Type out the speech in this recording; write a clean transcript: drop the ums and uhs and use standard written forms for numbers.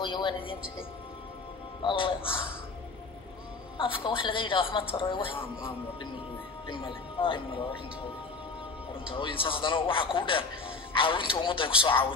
Hooyo, waan idiin tegay. Allah, afka wax laga yidhaha wax ma taro wax. Dhib male, dhib male, dhib male. Waa runta hooyo, waa runta hooyo. Saas haddana waxaa kuu dheer caawinta ummadda ay kusoo caawin.